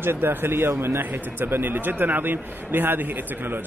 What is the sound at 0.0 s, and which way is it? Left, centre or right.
Speech, right.